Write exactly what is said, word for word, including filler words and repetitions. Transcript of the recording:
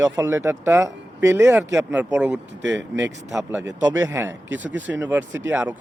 Offer লেটারটা পেলে আর কি আপনার পরবর্তীতে নেক্সট ধাপ লাগে। তবে হ্যাঁ, কিছু কিছু ইউনিভার্সিটি আরও।